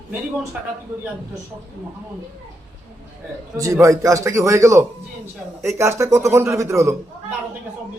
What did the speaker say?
মেরিগঞ্জ শাখাতি করিয়া শক্তি মহামন্ত্র। জি ভাই, কাজটা কি হয়ে গেল? জি ইনশাআল্লাহ। এই কাজটা কত ঘন্টার ভিতরে হলো? 12 থেকে 24।